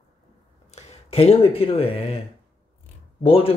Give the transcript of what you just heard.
개념이 필요해. 뭐 좀.